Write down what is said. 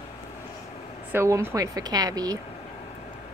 So 1 point for Cabby.